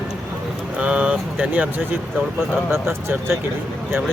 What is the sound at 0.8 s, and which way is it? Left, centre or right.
Speech, centre.